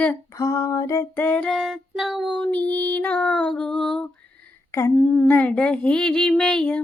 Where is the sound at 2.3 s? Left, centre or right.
Centre.